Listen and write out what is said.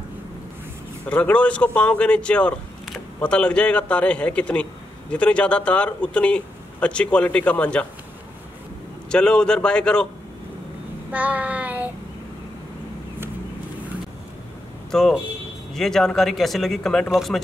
रगड़ो इसको पाँव के नीचे और पता लग जाएगा तारें हैं कितनी। जितनी ज़्यादा तार उतनी अच्छी क्वालिटी का मांझा। चलो उधर बाय करो। बाय। तो ये जानकारी कैसी लगी कमेंट बॉक्स में।